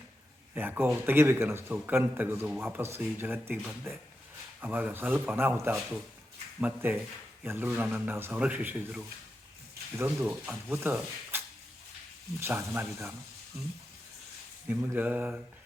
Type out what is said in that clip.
ಯಾಕೋ ತೆಗಿಬೇಕನ್ನಿಸ್ತು. ಕಣ್ಣು ತೆಗೆದು ವಾಪಸ್ಸು ಈ ಜಗತ್ತಿಗೆ ಬಂದೆ. ಆವಾಗ ಸ್ವಲ್ಪ ಅನಾಹುತ ಆಯಿತು. ಮತ್ತು ಎಲ್ಲರೂ ನನ್ನನ್ನು ಸಂರಕ್ಷಿಸಿದರು. ಇದೊಂದು ಅದ್ಭುತ ಸಾಧನಾ ವಿಧಾನ. ನಿಮ್ಗೆ.